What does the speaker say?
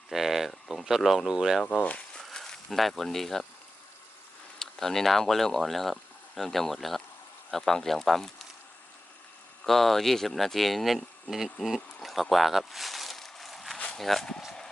แต่ผมทดลองดูแล้วก็ได้ผลดีครับ ตอนนี้น้ำก็เริ่มอ่อนแล้วครับ เริ่มจะหมดแล้วครับเราฟังเสียงปั๊ม ก็20 นาทีนิดนิดกว่าๆครับ นี่ครับ